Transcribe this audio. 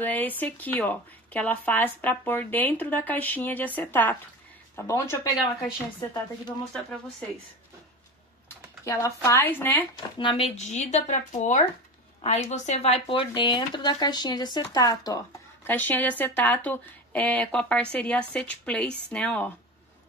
É esse aqui, ó, que ela faz pra pôr dentro da caixinha de acetato, tá bom? Deixa eu pegar uma caixinha de acetato aqui pra mostrar pra vocês. Que ela faz, né, na medida pra pôr, aí você vai pôr dentro da caixinha de acetato, ó. Caixinha de acetato é com a parceria Set Place, né, ó.